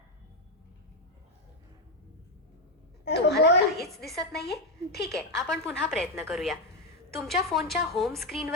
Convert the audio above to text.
तुम्हाला काहीच दिसत नाहीये? ठीक आहे, आपण पुन्हा प्रयत्न करूया. तुमच्या फोनच्या होम स्क्रीनवर.